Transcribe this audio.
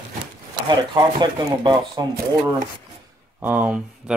I had to contact them about some order that